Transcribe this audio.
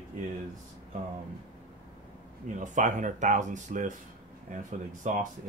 Is you know, 500,000 SLIF, and for the exhaust